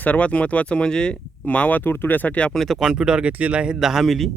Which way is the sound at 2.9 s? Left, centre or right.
Centre.